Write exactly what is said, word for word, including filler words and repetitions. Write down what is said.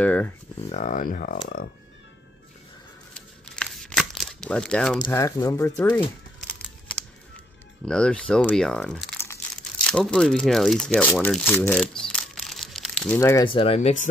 Non-holo. Let down pack number three. Another Sylveon. Hopefully we can at least get one or two hits. I mean, like I said, I mixed